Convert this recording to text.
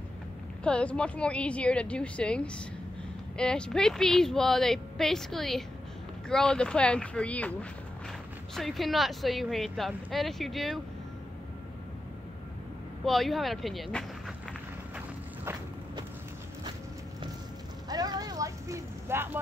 Because it's much more easier to do things. And if you hate bees, well, they basically grow the plants for you. So you cannot say you hate them. And if you do, well, you have an opinion. I don't really like bees that much.